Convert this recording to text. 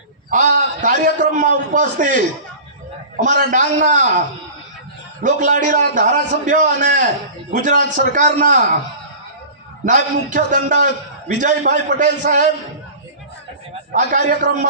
આ કાર્યક્રમમાં ઉપસ્થિત અમારા ડાંગના લોકલાડીલા ધારાસભ્ય અને ગુજરાત સરકારના નાયબ મુખ્ય દંડક વિજયભાઈ પટેલ સાહેબ આ કાર્યક્રમમાં.